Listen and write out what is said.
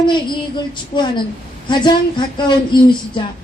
이익을 추구하는 가장 가까운 이웃이자.